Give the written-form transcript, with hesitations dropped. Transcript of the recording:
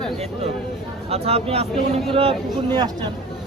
এই তো। আচ্ছা, আপনি আজকে অনেকগুলো কুকুর নিয়ে আসছেন।